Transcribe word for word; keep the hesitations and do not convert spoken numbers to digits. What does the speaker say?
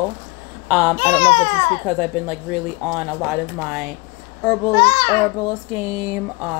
Um, I don't know if it's just because I've been like really on a lot of my herbal herbalist game. Uh,